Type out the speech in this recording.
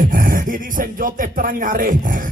Y dicen: yo te extrañaré.